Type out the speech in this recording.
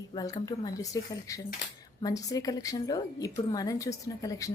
Welcome to Manjusri collection. Manjusri కలెక్షన్లో ఇప్పుడు మనం చూస్తున్న కలెక్షన్.